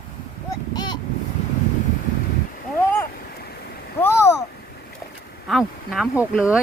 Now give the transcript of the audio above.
เอาน้ำหกเลย